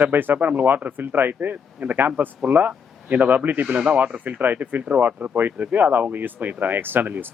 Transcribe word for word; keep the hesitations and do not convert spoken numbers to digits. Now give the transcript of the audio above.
Step by ஸ்டெப்பாக நம்மளுக்கு water filter ஆகிட்டு இந்த கேம்பஸ் ஃபுல்லாக இந்த டபிள்யூடிபில தான் வாட்டர் ஃபில்டர் ஆகிட்டு ஃபில்டர் வாட்டர் போயிட்டு இருக்கு. அதை அவங்க யூஸ் பண்ணிட்டு இருக்காங்க எக்ஸ்டர்னல் யூஸ்.